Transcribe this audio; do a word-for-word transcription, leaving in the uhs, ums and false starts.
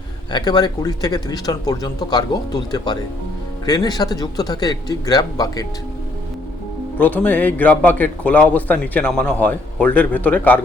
একেবারে কুড়ি থেকে তিরিশ টন পর্যন্ত কার্গো তুলতে পারে। ক্রেনের সাথে যুক্ত থাকে একটি গ্র্যাব বাকেট। প্রথমে এই গ্র্যাব বাকেট খোলা অবস্থায় নিচে নামানো হয়। হোল্ডের ভেতরে কার্গো।